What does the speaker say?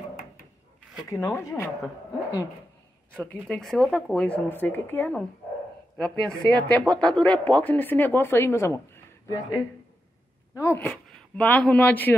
Isso aqui não adianta. Isso aqui tem que ser outra coisa. Não sei o que que é, não. Já pensei até botar Durepox nesse negócio aí, meus amores. Pensei. Não, barro não adianta.